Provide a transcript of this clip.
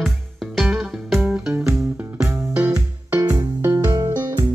(no speech)